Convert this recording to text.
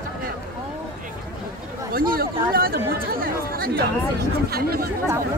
언니 여기 올라와도 못 찾아요. 사람이.